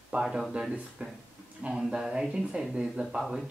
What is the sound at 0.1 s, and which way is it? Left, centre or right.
Speech, centre.